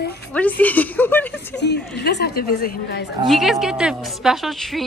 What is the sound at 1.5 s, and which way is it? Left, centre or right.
A woman's voice, left.